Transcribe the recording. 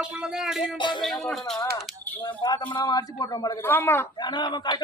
புள்ளதான் அடிக்கணும் பார்த்தேன். பார்த்தோம்னா அவன் அடிச்சு போட்டுருவான் போல இருக்குது. ஆமா. ஏன்னா அவன் கரெக்டா.